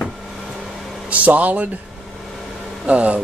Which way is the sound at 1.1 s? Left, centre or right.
Right.